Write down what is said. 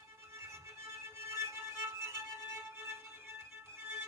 (no speech)